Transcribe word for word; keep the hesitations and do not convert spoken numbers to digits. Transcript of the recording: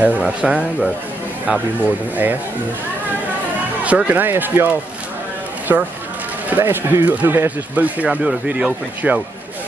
Has my sign, but I'll be more than asked. Sir, can I ask y'all, sir, can I ask you who, who has this booth here? I'm doing a video for the show.